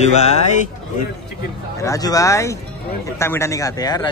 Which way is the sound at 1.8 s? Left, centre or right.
Centre.